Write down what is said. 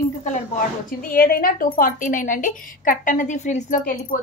Pink colour border వచ్చింది. ఏదైనా 249 అండి. కట్ అన్నది ఫ్రిల్స్ లోకి వెళ్ళిపోతుంది.